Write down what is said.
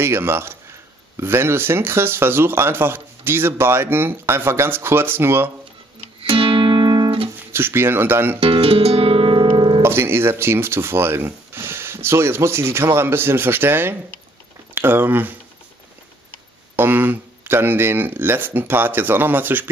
Gemacht. Wenn du es hinkriegst, versuch einfach diese beiden einfach ganz kurz nur zu spielen und dann auf den E-Septim zu folgen. So, jetzt muss ich die Kamera ein bisschen verstellen, um dann den letzten Part jetzt auch nochmal zu spielen.